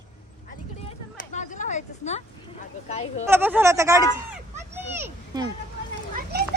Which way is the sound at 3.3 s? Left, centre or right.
Centre.